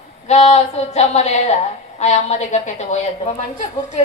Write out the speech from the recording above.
గా సుజ్జమ్మ లేదా? ఆ అమ్మ దగ్గరికి అయితే పోయేద్దాం. మంచిగా గుర్తు.